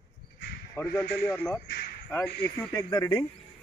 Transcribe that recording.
Horizontally or not. And if you take the reading,